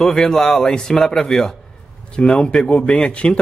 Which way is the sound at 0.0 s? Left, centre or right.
Centre.